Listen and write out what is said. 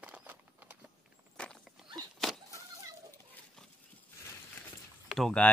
To guys.